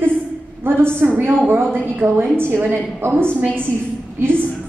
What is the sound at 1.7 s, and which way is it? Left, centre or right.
Speech, right.